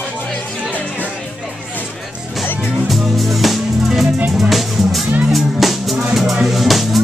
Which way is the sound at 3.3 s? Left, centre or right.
Centre.